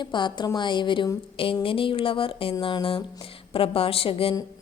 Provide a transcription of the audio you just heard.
പാത്രമായവരും എങ്ങനെയുള്ളവർ എന്നാണ് പ്രഭാഷകൻ.